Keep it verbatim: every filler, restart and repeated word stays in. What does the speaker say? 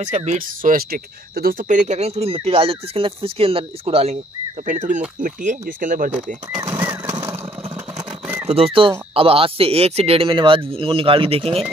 इसका बीट्स सोया स्टिक। तो दोस्तों पहले क्या करेंगे, थोड़ी मिट्टी डाल देते हैं इसके अंदर, फिर इसके अंदर इसको डालेंगे। तो पहले थोड़ी मिट्टी है जिसके अंदर भर देते हैं। तो दोस्तों अब आज से एक से डेढ़ महीने बाद इनको निकाल के देखेंगे।